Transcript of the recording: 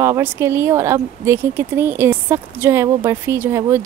Hours के लिए। और अब देखें कितनी सख्त जो है वो बर्फ़ी जो है वो।